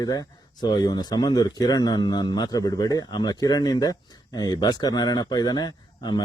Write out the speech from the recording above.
ಇದೆ. ಸೊ ಇವನು ಸಮಂದೂರ್ ಕಿರಣ್ ಮಾತ್ರ ಬಿಡಬೇಡಿ. ಆಮೇಲೆ ಕಿರಣ್ ಹಿಂದೆ ಈ ಭಾಸ್ಕರ್ ನಾರಾಯಣಪ್ಪ ಇದ್ದಾನೆ. ಆಮೇಲೆ.